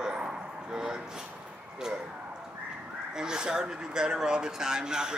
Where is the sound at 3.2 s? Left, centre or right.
Centre.